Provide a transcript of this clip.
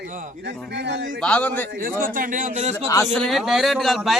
బాగుంది. అసలే డైరెక్ట్ గా.